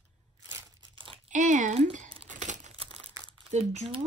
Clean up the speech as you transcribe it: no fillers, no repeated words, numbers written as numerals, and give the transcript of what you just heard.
And the